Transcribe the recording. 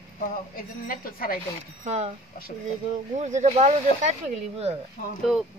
এই জন্য নারকেল ছাড়াই দেয়। হ্যাঁ, গুড় যেটা ভালো, যেটা কাটবে গেলি বোঝা যায়। তো।